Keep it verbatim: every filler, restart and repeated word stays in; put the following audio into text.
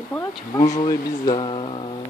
Bonjour Ibiza.